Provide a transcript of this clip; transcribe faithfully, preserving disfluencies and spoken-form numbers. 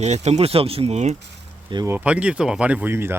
예, 덩굴성 식물, 예, 뭐 반기잎도 많이 보입니다.